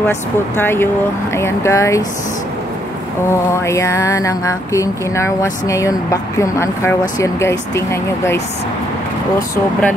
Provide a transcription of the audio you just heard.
Was po tayo. Ayan guys. Oh, ayan ang aking kinarwas ngayon. Vacuum and car wash yan guys. Tingnan nyo guys. Oh, sobra.